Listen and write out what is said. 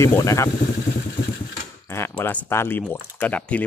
รีโมทนะครับ นะฮะเวลาสตาร์ทรีโมทก็ดับที่รี